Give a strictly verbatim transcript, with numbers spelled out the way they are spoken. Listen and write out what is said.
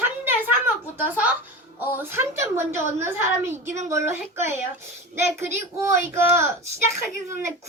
삼 대 삼을 붙어서 어, 삼 점 먼저 얻는 사람이 이기는 걸로 할 거예요. 네, 그리고 이거 시작하기 전에.